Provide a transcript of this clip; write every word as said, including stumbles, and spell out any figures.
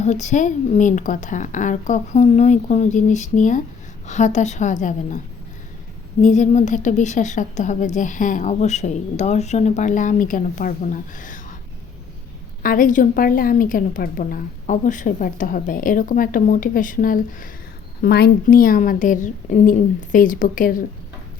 হচ্ছে মেন কথা। আর কখনোই কোনো জিনিস নিয়ে হতাশ হওয়া যাবে না। নিজের মধ্যে একটা বিশ্বাস রাখতে হবে যে হ্যাঁ, অবশ্যই দশজনে পারলে আমি কেন পারবো না, আরেকজন পারলে আমি কেন পারবো না, অবশ্যই পারতে হবে। এরকম একটা মোটিভেশনাল মাইন্ড নিয়ে আমাদের ফেসবুকের।